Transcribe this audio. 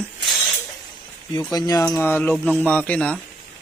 Yung kanyang loob ng makina.